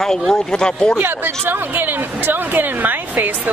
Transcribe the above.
How World Without Borders Yeah, but works. don't get in my face the